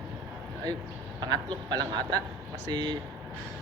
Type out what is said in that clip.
Ay, pangatlo pa lang ata kasi.